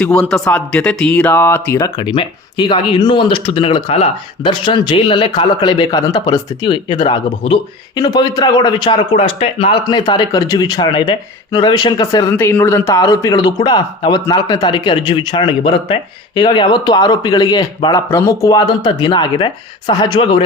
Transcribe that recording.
ಸಿಗುವಂಥ ಸಾಧ್ಯತೆ ತೀರಾ ತೀರಾ ಕಡಿಮೆ. ಹೀಗಾಗಿ ಇನ್ನೂ ಒಂದಷ್ಟು ದಿನಗಳ ಕಾಲ ದರ್ಶನ್ ಜೈಲಿನಲ್ಲೇ ಕಾಲ ಕಳೆಯಬೇಕಾದಂಥ ಪರಿಸ್ಥಿತಿ ಎದುರಾಗಬಹುದು. ಇನ್ನು ಪವಿತ್ರ ಗೌಡ ವಿಚಾರ ಕೂಡ ಅಷ್ಟೇ, 4ನೇ ತಾರೀಕು ಅರ್ಜಿ ವಿಚಾರಣೆ ಇದೆ. ಇನ್ನು ರವಿಶಂಕರ್ ಸೇರಿದಂತೆ ಇನ್ನುಳಿದಂಥ ಆರೋಪಿಗಳದ್ದು ಕೂಡ ಅವತ್ತು 4ನೇ ತಾರೀಕು ಅರ್ಜಿ ವಿಚಾರಣೆಗೆ ಬರುತ್ತೆ. ಹೀಗಾಗಿ ಅವತ್ತು ಆರೋಪಿಗಳಿಗೆ ಬಹಳ ಪ್ರಮುಖವಾದಂಥ ದಿನ ಆಗಿದೆ. ಸಹಜವಾಗಿ.